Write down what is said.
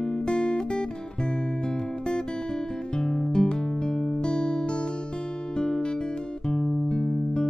(no speech)